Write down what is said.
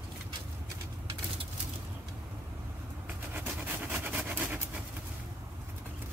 (no speech)